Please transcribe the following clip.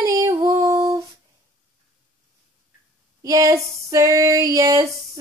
Wolf. Yes, sir, yes,